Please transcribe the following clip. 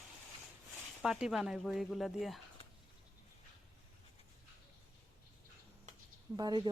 পাটি বানাইবো এগুলা দিয়া। বাড়ি।